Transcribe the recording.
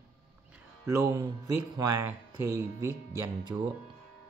Luôn viết hoa khi viết danh Chúa.